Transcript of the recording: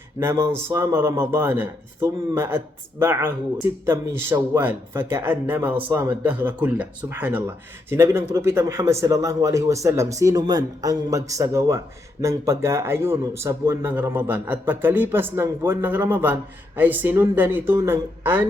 Na man sama Ramadana thumma atba'ahu sittan min Shawwal faka'annama sama ad-dahra kullah. Subhanallah. Sinabi ng Propeta Muhammad sallallahu alaihi wasallam, sino man ang magsagawa ng pag-aayuno sa buwan ng Ramadan at pagkalipas ng buwan ng Ramadan ay sinundan ito ng